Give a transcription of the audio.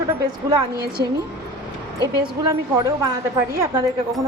ছোটো বেসগুলো আনিয়েছি আমি। এই বেসগুলো আমি ঘরেও বানাতে পারি, আপনাদেরকে কখনো।